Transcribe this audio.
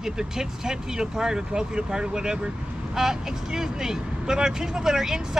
Get their tents 10 feet apart or 12 feet apart or whatever. Excuse me, but our people that are inside.